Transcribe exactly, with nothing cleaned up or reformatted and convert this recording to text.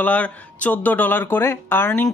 Dollar, চোদ্দ dollar করে earning.